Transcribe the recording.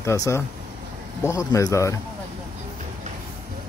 तासा बहुत मज़ेदार।